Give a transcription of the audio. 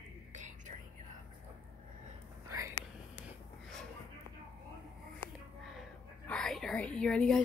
Okay, I'm turning it up. Alright. Alright, you ready, guys?